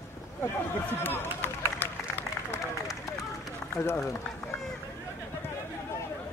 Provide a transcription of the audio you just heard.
Aja Assane.